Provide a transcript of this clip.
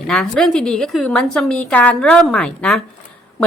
นะเรื่องที่ดีก็คือมันจะมีการเริ่มใหม่นะ